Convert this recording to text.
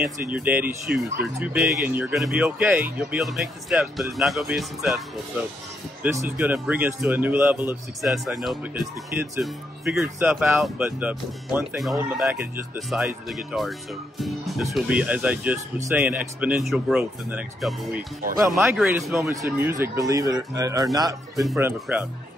In your daddy's shoes. They're too big and you're going to be okay. You'll be able to make the steps, but it's not going to be as successful. So this is going to bring us to a new level of success, I know, because the kids have figured stuff out, but the one thing holding them back is just the size of the guitar. So this will be, as I just was saying, exponential growth in the next couple of weeks. Well, my greatest moments in music, believe it or not, are not in front of a crowd.